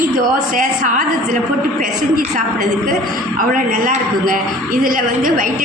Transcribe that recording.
தோசை சாதத்தில் போட்டு பிசைஞ்சு சாப்பிட்றதுக்கு அவ்வளோ நல்லா இருக்குங்க. இதில் வந்து.